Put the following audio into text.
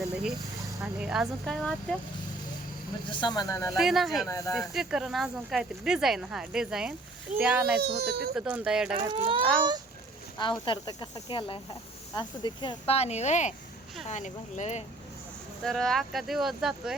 हे आणि अजून काय वाटतं? म्हणजे सामान आणायला, मिरची ते नाही, आणायला. ते स्टिकर आणि अजून काय ते डिझाईन, हा डिझाईन ते आणायचं होतं. तिथं दोनदा येडा घातलं. आव आव तर कसा केलाय हा. असू दे, खेळ. पाणी वे, पाणी भरलं वे. तर अख्खा दिवस जातोय.